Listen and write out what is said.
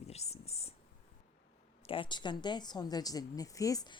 Gerçekten de son derece nefis.